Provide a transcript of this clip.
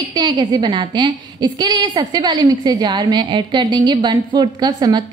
देखते हैं कैसे बनाते हैं। इसके लिए सबसे पहले मिक्सर जार में ऐड कर देंगे 1/4 कप